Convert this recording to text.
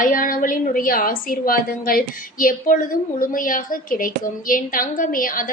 தாயானவளினுடைய ஆசீர்வாதங்கள் எப்பொழுதும் முழுமையாக கிடைக்கும். என் தங்கமே,